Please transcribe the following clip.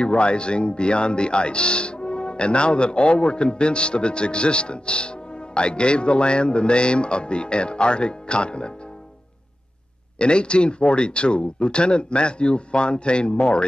Rising beyond the ice. And now that all were convinced of its existence, I gave the land the name of the Antarctic continent. In 1842, Lieutenant Matthew Fontaine Maury